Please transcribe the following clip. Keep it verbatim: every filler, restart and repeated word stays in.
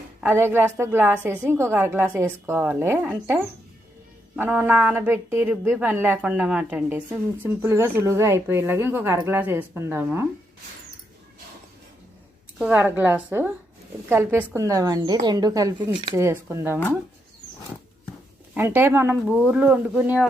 అదే గ్లాస్తో గ్లాస్ వేసి ఇంకొక అర గ్లాస్ వేసుకోవాలి. అంటే మనం నానబెట్టి రుబ్బి పని లేకుండా అన్నమాట అండి. సింపుల్గా సులువుగా అయిపోయేలాగా ఇంకొక అర గ్లాస్ వేసుకుందాము. ఇంకొక అర గ్లాసు ఇది కలిపేసుకుందామండి. రెండు కలిపి మిక్స్ చేసుకుందాము. అంటే మనం బూర్లు వండుకునే.